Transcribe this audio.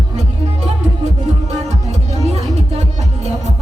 ให้คนเคยคุยไปโทรมาแต่ก็เดี๋ยวมีหายมีใจไปเดียว